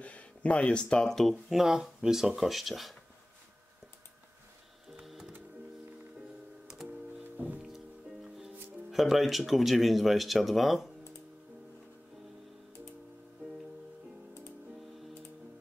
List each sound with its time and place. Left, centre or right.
0.0 s speech: left
1.5 s speech: centre
5.0 s music: centre
7.3 s music: right
7.6 s music: centre
8.9 s speech: centre